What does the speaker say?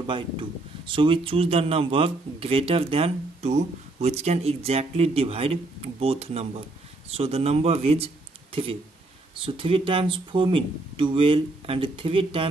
By 2. So we choose the number greater than 2 which can exactly divide both number. So the number is 3. So 3 times 4 mean 12 and 3 times